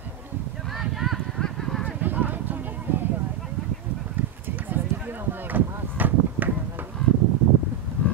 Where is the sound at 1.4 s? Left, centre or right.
Centre.